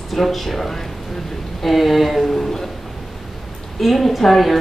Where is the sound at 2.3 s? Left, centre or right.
Centre.